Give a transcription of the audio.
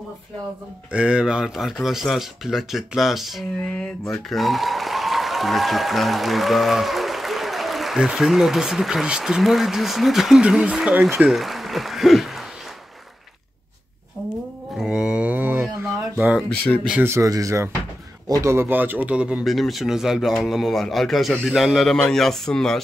Olması lazım. Evet arkadaşlar, plaketler. Evet. Bakın. Plaketler burada. Efe'nin odasını karıştırma videosuna döndü bu sanki. Oo. Oo. Boyalar. Ben bir şey söyleyeceğim. O dolabı aç. O dolabın benim için özel bir anlamı var. Arkadaşlar, bilenler hemen yazsınlar.